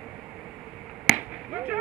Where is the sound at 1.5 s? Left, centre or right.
Right.